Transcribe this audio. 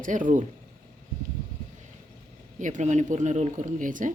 Role. याप्रमाणे पूर्ण role करून घ्यायचा आहे.